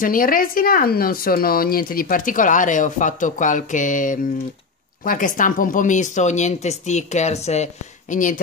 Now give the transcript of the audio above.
Sono in resina, non sono niente di particolare, ho fatto qualche stampa un po' misto, niente stickers e niente.